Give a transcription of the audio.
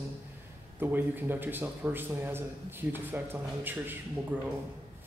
The way you conduct yourself personally has a huge effect on how the church will grow.